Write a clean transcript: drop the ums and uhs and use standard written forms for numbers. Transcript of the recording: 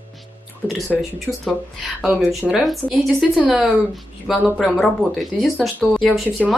Потрясающее чувство, оно мне очень нравится. И действительно, оно прям работает. Единственное, что я вообще все